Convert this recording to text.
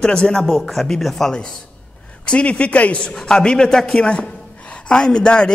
Trazer na boca. A Bíblia fala isso. O que significa isso? A Bíblia está aqui, mas... Ai, me dá.